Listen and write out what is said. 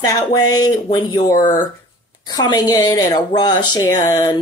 That way, when you're coming in a rush and